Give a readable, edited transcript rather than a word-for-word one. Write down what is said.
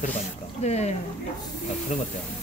들어가니까. 네. 아, 그런 것 때문에.